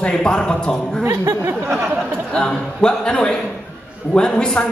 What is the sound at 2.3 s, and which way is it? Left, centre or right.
Speech, centre.